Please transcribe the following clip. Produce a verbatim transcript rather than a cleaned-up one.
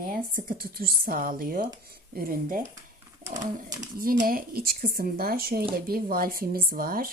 Sıkı tutuş sağlıyor üründe. Yine iç kısımda şöyle bir valfimiz var.